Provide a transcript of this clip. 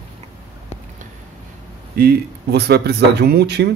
E você vai precisar de um multímetro.